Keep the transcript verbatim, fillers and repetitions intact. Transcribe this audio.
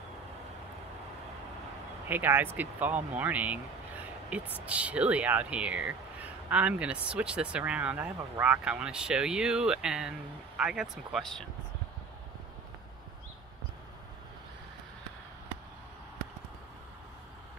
Hey guys, good fall morning. It's chilly out here. I'm gonna switch this around. I have a rock I wanna show you, and I got some questions.